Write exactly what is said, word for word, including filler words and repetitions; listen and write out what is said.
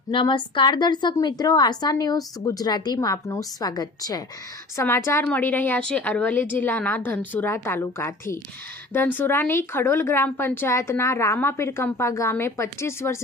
નમસ્કાર દર્શક મિત્રો, આશા ન્યૂઝ ગુજરાતીમાં આપનું સ્વાગત છે. સમાચાર મળી રહ્યા છે અરવલ્લી જિલ્લાના ધનસુરા તાલુકાથી. ધનસુરાની ખડોલ ગ્રામ પંચાયતના રામાપીર કંપા ગામે પચીસ વર્ષ.